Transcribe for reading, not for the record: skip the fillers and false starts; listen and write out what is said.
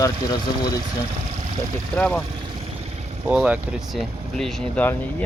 Стартера заводиться так, як треба. По електриці ближній, дальній є.